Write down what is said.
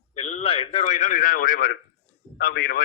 எல்லாம் எந்த நோயினாலும் இதான் ஒரே மருந்து அப்படிங்கிற மாதிரி.